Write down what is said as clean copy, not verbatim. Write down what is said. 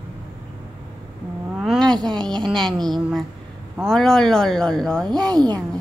Sayang Nani mah. Oh lo lo lo lo sayang.